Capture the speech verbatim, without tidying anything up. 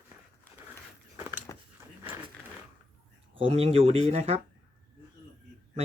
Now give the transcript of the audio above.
คมยังอยู่ดีนะครับ